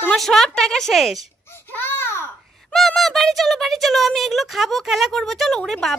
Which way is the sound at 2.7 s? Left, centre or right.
Centre.